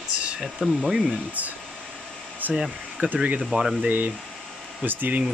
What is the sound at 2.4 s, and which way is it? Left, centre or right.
Hair dryer, right.